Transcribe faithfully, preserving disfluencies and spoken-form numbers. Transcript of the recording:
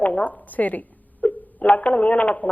சரி. லக்கணம் மீன லக்கணம்.